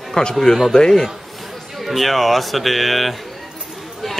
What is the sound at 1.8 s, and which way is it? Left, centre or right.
A man's voice, centre.